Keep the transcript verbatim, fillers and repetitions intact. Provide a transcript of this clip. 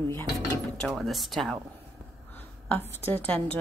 We have to keep it over the stove. After ten to